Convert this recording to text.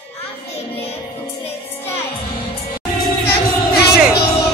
आप देख रहे हैं। फिर से।